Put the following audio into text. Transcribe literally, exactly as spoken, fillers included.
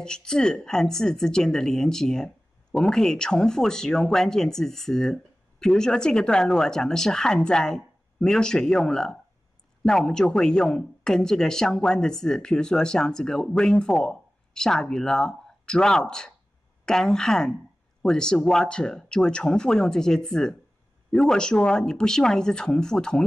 字和字之间的连接，我们可以重复使用关键字词。比如说这个段落讲的是旱灾，没有水用了，那我们就会用跟这个相关的字，比如说像这个 rainfall 下雨了，drought 干旱，或者是 water，就会重复用这些字。如果说你不希望一直重复同